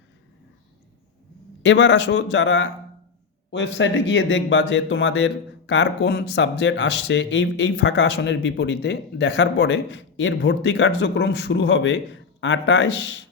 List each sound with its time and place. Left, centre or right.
1.6 s speech: left